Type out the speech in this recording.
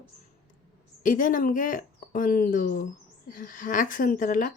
ಇದೇ ನಮಗೆ ಒಂದು ಹ್ಯಾಕ್ಸ್ ಅಂತಾರಲ್ಲ.